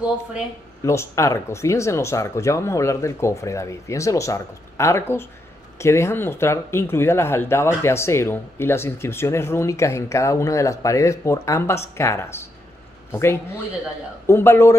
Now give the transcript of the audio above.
Cofre. Los arcos, fíjense en los arcos, ya vamos a hablar del cofre, David. Fíjense los arcos. Arcos que dejan mostrar incluidas las aldabas de acero y las inscripciones rúnicas en cada una de las paredes por ambas caras. ¿Ok? Muy detallado. Un valor